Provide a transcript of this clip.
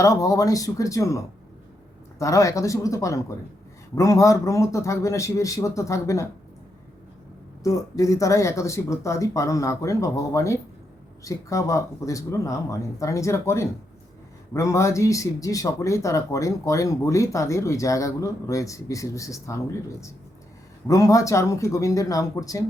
তারাও ভগবানের সুখের জন্য তারাও একাদশী ব্রত পালন করেন। ব্রহ্মার ব্রহ্মত্ব থাকবে না, শিবের শিবত্ব থাকবে না। তো যদি তারা একাদশী ব্রত আদি পালন না করেন বা ভগবানের শিক্ষা বা উপদেশগুলো না মানেন, তারা নিজেরা করেন। ব্রহ্মাজি শিবজি সকলেই তারা করেন, করেন বলেই তাদের ওই জায়গাগুলো রয়েছে, বিশেষ বিশেষ স্থানগুলি রয়েছে। ব্রহ্মা চারমুখী গোবিন্দের নাম করছেন।